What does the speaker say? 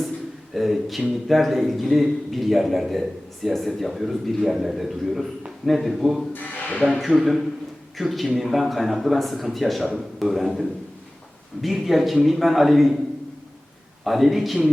Kimliklerle ilgili bir yerlerde siyaset yapıyoruz, bir yerlerde duruyoruz. Nedir bu? Ben Kürdüm, Kürt kimliğimden kaynaklı ben sıkıntı yaşadım, öğrendim. Bir diğer kimliğim ben Alevi. Alevi kimliği.